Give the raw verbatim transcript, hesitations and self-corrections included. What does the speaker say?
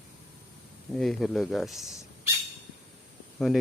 এই হলো গাছ। অনেক।